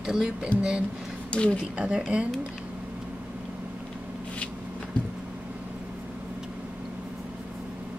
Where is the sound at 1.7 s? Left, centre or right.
Right.